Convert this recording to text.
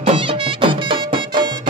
(no speech)